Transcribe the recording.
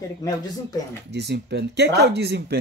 Como é o desempeno. Desempeno. O que é o desempeno?